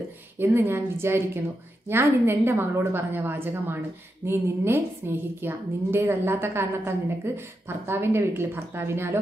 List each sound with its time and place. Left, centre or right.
0.4 s a woman's voice: right